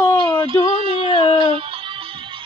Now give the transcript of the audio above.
دنيا.